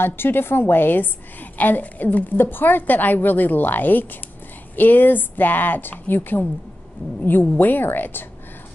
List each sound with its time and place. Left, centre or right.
0.0 s a woman's voice: left
7.5 s a woman's voice: left